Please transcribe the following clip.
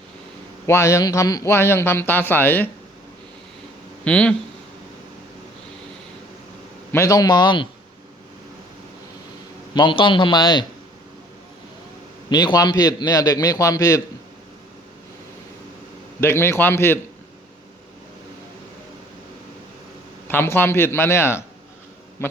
ว่ายังทำตาใส หืม ไม่ต้องมอง มองกล้องทำไม มีความผิดเนี่ย เด็กมีความผิด เด็กมีความผิด ทำความผิดมาเนี่ย